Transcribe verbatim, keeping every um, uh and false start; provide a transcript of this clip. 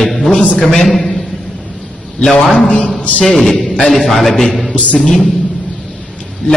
ملاحظة كمان، لو عندي سالب أ على ب أس م.